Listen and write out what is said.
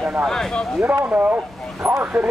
Tonight. You don't know. Car could